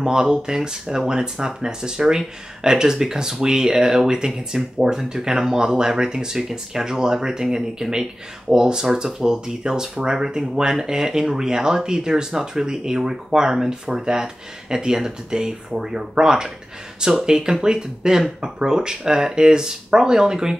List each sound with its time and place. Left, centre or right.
0.0 s speech: centre